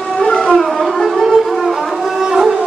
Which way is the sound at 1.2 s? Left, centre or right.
Centre.